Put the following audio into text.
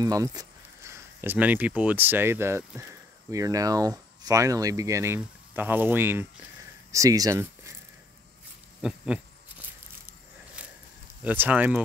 Month, as many people would say that we are now finally beginning the Halloween season. The time of